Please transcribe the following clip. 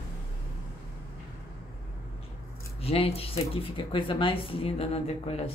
Gente, isso aqui fica a coisa mais linda na decoração.